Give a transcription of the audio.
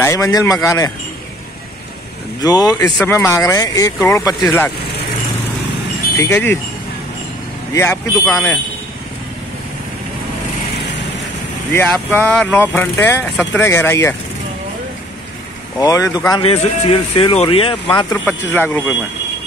2.5 मंजिल मकान है जो इस समय मांग रहे हैं 1 करोड़ 25 लाख। ठीक है जी। ये आपकी दुकान है, ये आपका 9 फ्रंट है, 17 गहराई है और ये दुकान सेल हो रही है मात्र 25 लाख रुपए में।